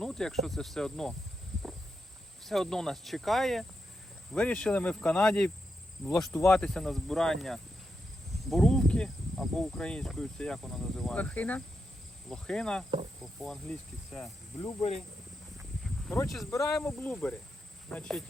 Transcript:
Якщо це все одно нас чекає. Вирішили ми в Канаді влаштуватися на збирання борувки, або українською це як вона називається? Лохина. Лохина, по-англійськи це blueberry. Коротше, збираємо blueberry. Значить,